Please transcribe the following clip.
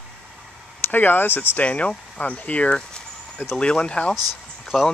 Hey guys, it's Daniel. I'm here at the Leland House, McClellan